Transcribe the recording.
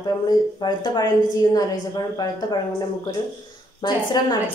അപ്പോൾ നമ്മൾ പഴുത്ത പഴം എന്ത് ചെയ്യുമെന്ന് ആലോചിച്ചപ്പോൾ പഴുത്ത പഴം കൊണ്ട് നമുക്കൊരു മത്സരം നടത്താം.